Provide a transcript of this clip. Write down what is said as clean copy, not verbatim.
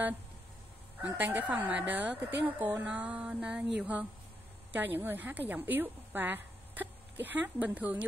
Mình tăng cái phần mà đỡ cái tiếng của cô nó nhiều hơn cho những người hát cái giọng yếu và thích cái hát bình thường như.